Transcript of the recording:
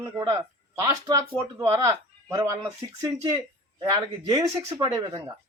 కూడా fast track court ద్వారా మరి వాళ్ళని శిక్షించి వాళ్ళకి జైలు శిక్ష పడే విధంగా.